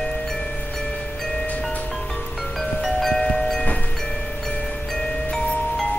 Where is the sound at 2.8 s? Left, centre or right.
Centre.